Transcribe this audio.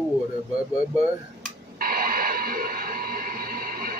Water. Bye, bye, bye.